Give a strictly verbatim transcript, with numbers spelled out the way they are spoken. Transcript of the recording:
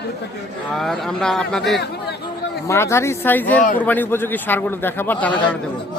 আর আমরা আপনাদের মাঝারি সাইজের কোরবানি উপযোগী সারগুলো দেখাবার দামে ধারণা দেবো।